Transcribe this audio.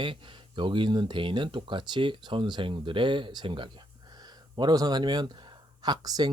여기 있는 they는 똑같이 선생들의 생각이야. 뭐라고 생각하냐면 학생.